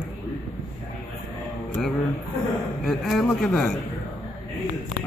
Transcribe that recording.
Whatever. Hey, look at that.